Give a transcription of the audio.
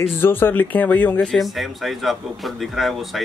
जो सर लिखे हैं वही होंगे same? Same size जो आपके ऊपर दिख रहा है वो साइज।